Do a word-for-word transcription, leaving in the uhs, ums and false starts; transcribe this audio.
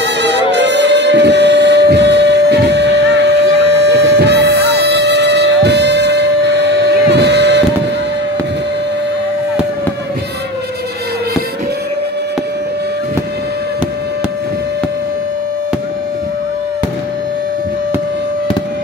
(no speech)